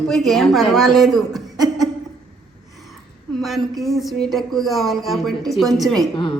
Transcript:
ఏం పర్వాలేదు, మనకి స్వీట్ ఎక్కువ కావాలి కాబట్టి కొంచెమే.